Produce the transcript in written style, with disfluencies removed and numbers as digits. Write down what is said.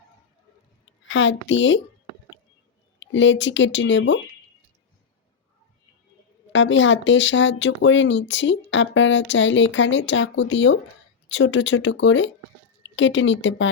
হাত দিয়ে লেচি কেটে নেব। আমি হাতের সাহায্য করে নিচ্ছি, আপনারা চাইলে এখানে চাকু দিয়েও ছোট ছোট করে কেটে নিতে পারেন।